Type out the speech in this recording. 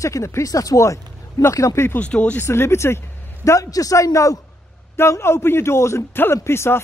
Taking the piss, that's why. Knocking on people's doors, it's a liberty. Don't just say no. Don't open your doors and tell them piss off.